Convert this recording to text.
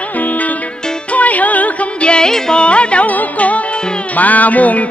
Thói hư không dễ bỏ đâu con. Ba muốn.